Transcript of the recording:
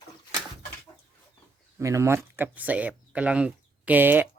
แม่น้องมอสกับแสบกำลังแกะ